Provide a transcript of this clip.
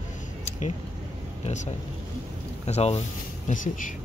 Okay, the other side. That's all the message.